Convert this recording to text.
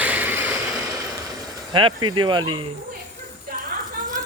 Happy Diwali.